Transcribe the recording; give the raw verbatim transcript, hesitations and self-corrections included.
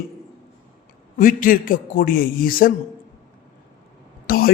வீற்றிருக்கக்கூடிய ஈசன் தாய்.